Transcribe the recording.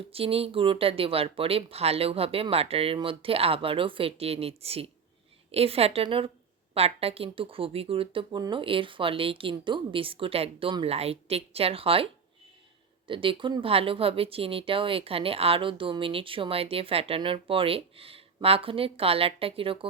চিনি গুঁড়োটা দেওয়ার পরে ভালোভাবে বাটারের মধ্যে আবারও ফেটিয়ে নিচ্ছি। এই ফেটানোর পার্টটা কিন্তু খুবই গুরুত্বপূর্ণ, এর ফলেই কিন্তু বিস্কুট একদম লাইট টেক্সচার হয়। তো দেখুন ভালোভাবে চিনিটাও এখানে আরও 2 মিনিট সময় দিয়ে ফেটানোর পরে মাখনের কালারটা কীরকম।